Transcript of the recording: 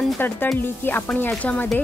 तडतडली की आपण याच्यामध्ये.